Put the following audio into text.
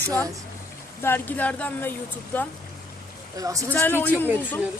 Şu an dergilerden ve YouTube'dan. Bir tane Assassin's Creed çekmeyi oyun buldum. düşünüyoruz.